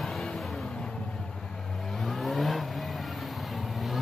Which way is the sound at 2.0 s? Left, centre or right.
Centre.